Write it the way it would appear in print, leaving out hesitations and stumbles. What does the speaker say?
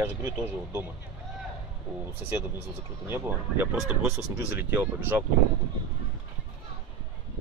Я же говорю, тоже вот дома. У соседа внизу закрыто не было. Я просто бросил, смотрю, залетело, побежал к нему.